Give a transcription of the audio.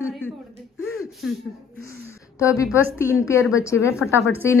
तो अभी बस 3 पेयर बचे हुए हैं, फटाफट से।